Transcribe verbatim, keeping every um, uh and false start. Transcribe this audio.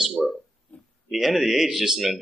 World. The end of the age just meant.